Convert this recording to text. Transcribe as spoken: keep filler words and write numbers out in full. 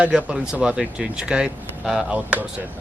Alaga pa rin sa water change kahit ah, outdoor setup.